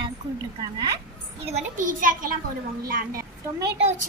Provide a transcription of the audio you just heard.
கொடுத்துருக்காங்க. இது வந்து பீட்சாக்கெல்லாம் போடுவாங்களா அந்த டொமேட்டோ.